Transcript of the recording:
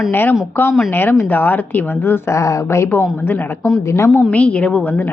மணி நேரம், 3/4 மணி நேரம் இந்த ஆரத்தி வந்து வைபவம் வந்து நடக்கும். தினமுமே இரவு வந்து.